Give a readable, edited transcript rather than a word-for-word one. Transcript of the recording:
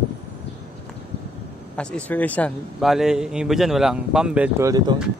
As is where is yan. Bale, yung iba dyan walang pambed tulad dito.